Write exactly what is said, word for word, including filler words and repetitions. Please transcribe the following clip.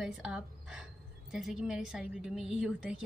Guys आप जैसे कि मेरी सारी वीडियो में यही होता है कि।